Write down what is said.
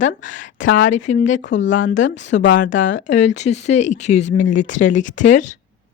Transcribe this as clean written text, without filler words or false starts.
Tarifimde kullandığım su bardağı ölçüsü 200 mililitreliktir.